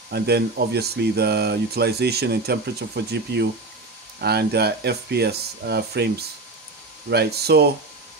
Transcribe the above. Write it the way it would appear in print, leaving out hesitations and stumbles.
And then obviously the utilization and temperature for GPU and FPS frames, right? So